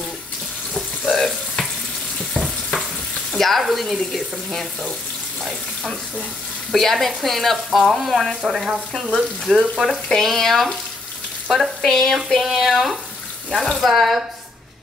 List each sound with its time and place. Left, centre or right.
1.1 s frying: centre
3.3 s speech: centre
6.7 s speech: centre
9.1 s frying: centre
10.0 s speech: centre
11.4 s frying: centre
11.8 s speech: centre